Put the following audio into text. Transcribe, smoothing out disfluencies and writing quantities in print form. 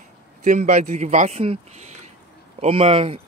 Sind beide gewaschen, um.